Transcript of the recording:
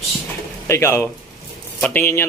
Ikaw, patingin niya.